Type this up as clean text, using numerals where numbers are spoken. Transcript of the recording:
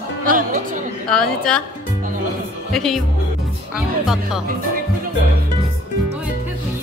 아, 진짜? 앙버터.